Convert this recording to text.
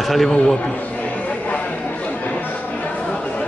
Salimos guapo.